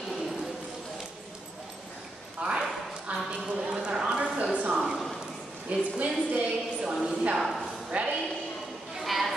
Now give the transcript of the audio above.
All right, I think we'll end with our honor code song. It's Wednesday, so I need help. Ready? As